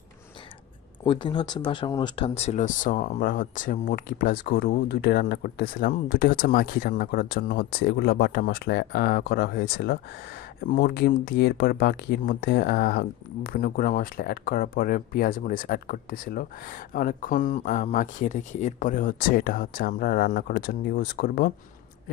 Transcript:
ওই দিন হচ্ছে বাসা অনুষ্ঠান ছিল, সো আমরা হচ্ছে মুরগি প্লাস গরু দুইটাই রান্না করতেছিলাম। দুটোই হচ্ছে মাখিয়ে রান্না করার জন্য হচ্ছে এগুলো বাটা মশলা করা হয়েছিল। মুরগি দিয়ে এরপর বাকির মধ্যে বিভিন্ন গুঁড়া মশলা অ্যাড করার পরে পেঁয়াজ মরিচ অ্যাড করতেছিল। অনেকক্ষণ মাখিয়ে রেখে এরপরে হচ্ছে এটা হচ্ছে আমরা রান্না করার জন্য ইউজ করব।